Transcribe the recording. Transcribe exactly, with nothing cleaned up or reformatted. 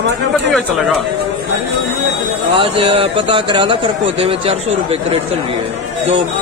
पति चलेगा। आज पता करा था खरखोदे में चार सौ रुपए क्रेट चल रही है जो।